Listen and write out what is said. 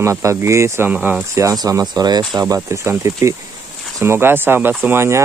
Selamat pagi, selamat siang, selamat sore sahabat Riskan TV. Semoga sahabat semuanya